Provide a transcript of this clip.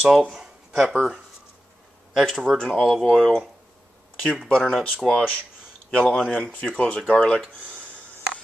Salt, pepper, extra virgin olive oil, cubed butternut squash, yellow onion, a few cloves of garlic.